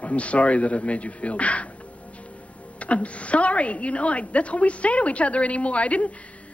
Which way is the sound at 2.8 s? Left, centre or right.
Left.